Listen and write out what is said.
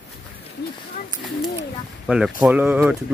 ပလဲၤဖီလၢထံ